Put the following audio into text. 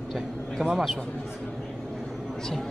对，跟妈妈说。行。